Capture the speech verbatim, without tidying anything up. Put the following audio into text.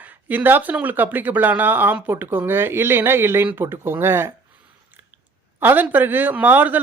இந்த ஆப்ஷன் உங்களுக்கு அப்ளிகபிள் ஆனால் ஆம் போட்டுக்கோங்க, இல்லைன்னா இல்லைன்னு போட்டுக்கோங்க. அதன் பிறகு மாறுதல்.